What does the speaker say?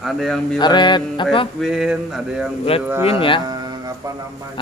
Ada yang bilang Red apa? Red Queen, ada yang bilang Red Queen ya. Apa namanya?